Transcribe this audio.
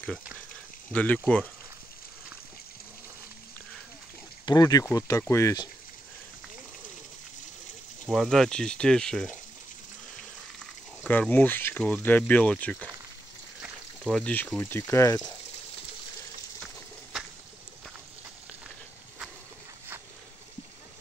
Далеко. Прудик вот такой есть. Вода чистейшая. Кормушечка вот для белочек. Водичка вытекает.